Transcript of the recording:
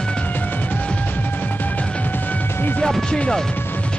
Easy Al Pacino.